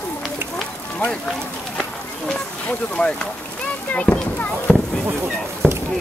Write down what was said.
前か。もうちょっと前か。